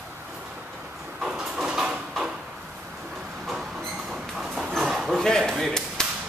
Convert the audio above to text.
Okay, I made it.